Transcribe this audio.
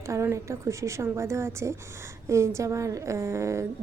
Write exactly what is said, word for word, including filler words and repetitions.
কারণ একটা খুশির সংবাদও আছে যে আমার।